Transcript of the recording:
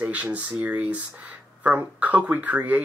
Station series from Kokwe